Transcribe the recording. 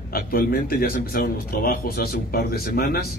Actualmente ya se empezaron los trabajos hace un par de semanas.